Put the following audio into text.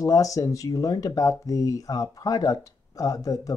Lessons, you learned about the product, the